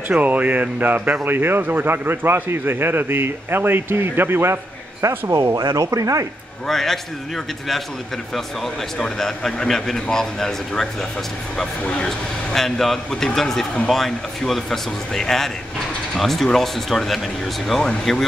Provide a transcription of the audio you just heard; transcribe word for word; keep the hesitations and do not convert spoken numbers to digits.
In uh, Beverly Hills, and we're talking to Rich Rossi. He's the head of the L A T W F Festival and opening night. Right, actually the New York International Independent Festival, I started that. I, I mean, I've been involved in that as a director of that festival for about four years. And uh, what they've done is they've combined a few other festivals that they added. Uh, mm-hmm. Stuart Olson started that many years ago, and here we